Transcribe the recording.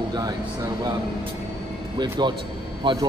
Day. So we've got hydraulic.